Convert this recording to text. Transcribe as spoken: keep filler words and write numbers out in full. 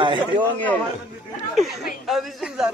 Yonge.